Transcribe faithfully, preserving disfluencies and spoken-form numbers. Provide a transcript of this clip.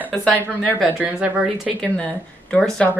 Aside from their bedrooms, I've already taken the door stopper.